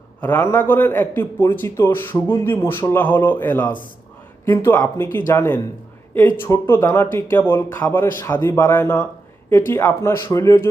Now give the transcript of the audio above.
রান্নাঘরের একটি পরিচিত সুগন্ধি মশলা হলো এলাচ। কিন্তু আপনি কি জানেন, এই ছোট্ট দানাটি কেবল খাবারের স্বাদই বাড়ায় না, এটি আপনার শরীরের জন্য।